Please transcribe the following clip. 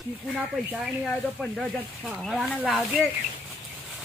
ચીકુના પૈસા નહીં આવે તો 15,000 હાલાને લાવજે.